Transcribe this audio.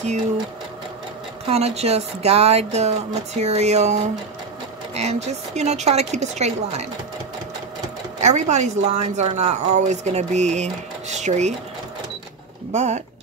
You kind of just guide the material and just, you know, try to keep a straight line. Everybody's lines are not always going to be straight, but